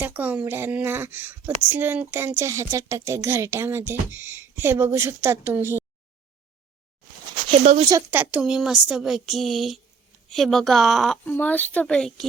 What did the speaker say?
त्या कोंबड्यांना उचलून त्यांच्या ह्याच्यात टाकते, घरट्यामध्ये. हे बघू शकता तुम्ही, हे बघू शकता तुम्ही मस्तपैकी. हे बघा मस्तपैकी.